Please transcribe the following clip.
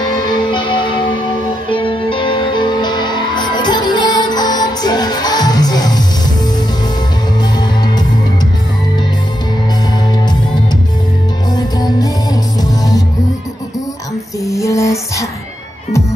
겁이 난 없지 없지. Like the next one. I'm fearless.